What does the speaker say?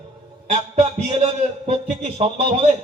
একটা বিএলওর পক্ষে কি সম্ভব হবে?